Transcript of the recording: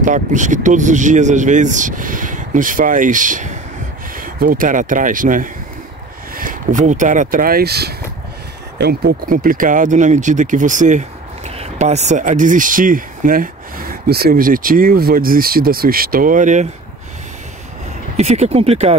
Obstáculos que todos os dias às vezes nos faz voltar atrás, né? O voltar atrás é um pouco complicado na medida que você passa a desistir, né, do seu objetivo, a desistir da sua história, e fica complicado.